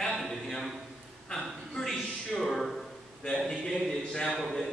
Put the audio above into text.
Happened to him, I'm pretty sure that he gave the example that